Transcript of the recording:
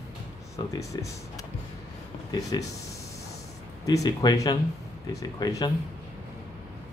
So this is this equation, this equation.